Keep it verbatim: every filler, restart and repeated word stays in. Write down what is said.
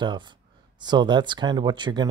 Stuff. So that's kind of what you're gonna